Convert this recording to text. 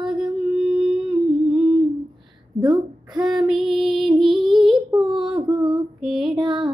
ദുഃഖമേ നീ പോകൂ.